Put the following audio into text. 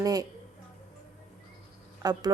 Upload.